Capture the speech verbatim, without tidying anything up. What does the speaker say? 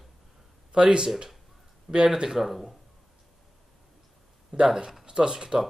فرعي سیټ بیا یې نه تکراروو. دا دی ستاسو کتاب.